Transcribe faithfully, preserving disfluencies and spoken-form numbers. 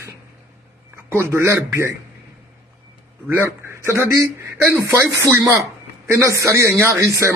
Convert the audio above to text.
À cause de leur bien. Leur, c'est-à-dire, une faille fouillement, et na sari.